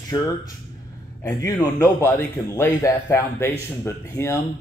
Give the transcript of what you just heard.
Church. And you know nobody can lay that foundation but him.